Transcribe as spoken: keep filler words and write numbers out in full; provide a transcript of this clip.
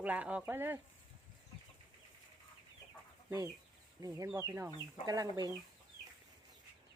ลาออกไปเลย นี่ นี่เห็นบ่พี่น้องกำลังเบง